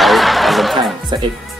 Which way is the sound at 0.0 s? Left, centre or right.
Centre.